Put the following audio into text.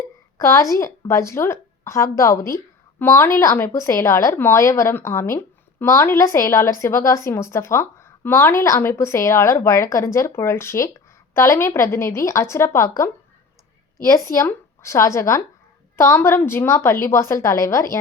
காஜி பஜ்லுல் ஹக்தாவுதி, மாநில அமைப்பு செயலாளர் மாயவரம் ஆமீன், மாநில செயலாளர் சிவகாசி முஸ்தபா, மாநில அமைப்பு செயலாளர் வழக்கறிஞர் புழல் ஷேக், தலைமை பிரதிநிதி அச்சிரப்பாக்கம் SM Shahjahan, Tambaram ஜிம்மா பள்ளிவாசல் தலைவர்.